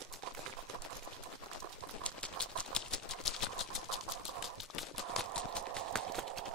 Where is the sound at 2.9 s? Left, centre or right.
Left.